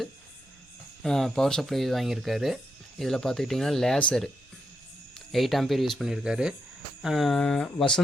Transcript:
Power supply வாங்கியிருக்காரு. இதில் பார்த்துக்கிட்டிங்கன்னா laser 8 ampere use பண்ணியிருக்காரு. வசந்த்.